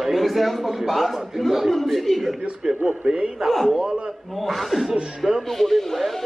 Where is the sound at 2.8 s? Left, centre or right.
Right.